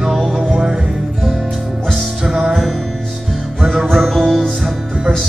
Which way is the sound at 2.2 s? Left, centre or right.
Centre.